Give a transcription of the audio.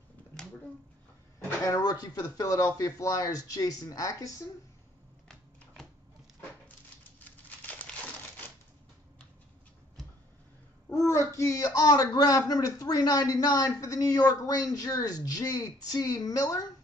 And a rookie for the Philadelphia Flyers, Jason Akeson. Rookie autograph number to 399 for the New York Rangers, JT Miller.